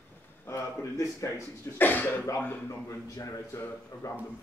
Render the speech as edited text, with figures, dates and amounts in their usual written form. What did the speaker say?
But in this case, it's just going to get a random number and generate a random.